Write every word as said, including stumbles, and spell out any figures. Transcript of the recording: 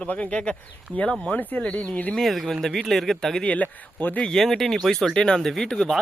பக்கம் கேட்க, நீ எல்லாம் மனுஷன் இல்லடி, நீ எதுவுமே இருக்கு இந்த வீட்டில் இருக்க தகுதி இல்லை. ஒரு என்கிட்டயே நீ போய் சொல்லிட்டு நான் அந்த வீட்டுக்கு.